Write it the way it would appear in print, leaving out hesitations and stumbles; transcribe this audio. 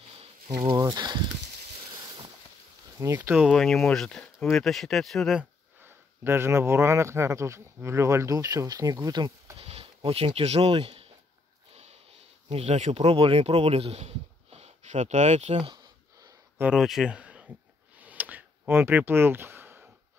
Вот. Никто его не может вытащить отсюда. Даже на буранах, наверное, тут во льду все, в снегу там. Очень тяжелый. Не знаю, что пробовали, не пробовали. Тут шатается. Короче, он приплыл.